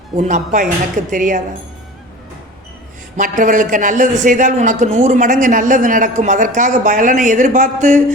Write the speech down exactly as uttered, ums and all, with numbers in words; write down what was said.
உன் அப்பா எனக்கு தெரியாதா? மற்றவர்களுக்கு நல்லது செய்தால் உனக்கு நூறு மடங்கு நல்லது நடக்கும். அதற்காக பலனை எதிர்பார்த்து.